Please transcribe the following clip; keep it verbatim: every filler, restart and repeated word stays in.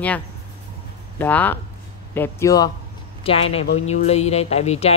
Nha. Đó, đẹp chưa? Chai này bao nhiêu ly đây? Tại vì chai.